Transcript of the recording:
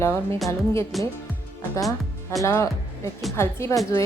मी घालून घेतले. आता ह्याला त्याची खालची बाजू आहे.